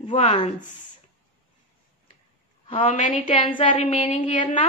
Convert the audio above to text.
Ones. How many tens are remaining here now?